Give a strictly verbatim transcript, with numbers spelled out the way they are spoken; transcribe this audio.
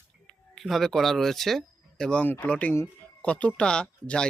কিভাবে করা রয়েছে এবং প্লটিং কতটা জায়গা।